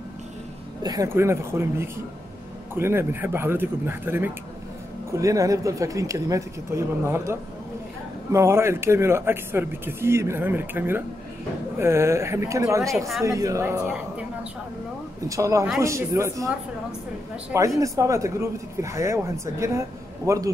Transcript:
إحنا كلنا فخورين بيكي، كلنا بنحب حضرتك وبنحترمك، كلنا هنفضل فاكرين كلماتك الطيبة النهارده. ما وراء الكاميرا أكثر بكثير من امام الكاميرا. إحنا بنتكلم عن ورقة عمل شخصية دلوقتي هقدمها ان شاء الله. ان شاء الله عن هنخش دلوقتي الاستثمار في العنصر البشري، وعايزين نسمع بقى تجربتك في الحياة وهنسجلها وبرضه.